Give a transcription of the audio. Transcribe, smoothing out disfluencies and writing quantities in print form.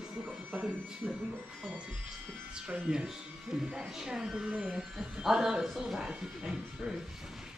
Still got the bones and they haven't got cars, which is a bit strange. Yes. Look at that chandelier. I know, I saw that as you came through.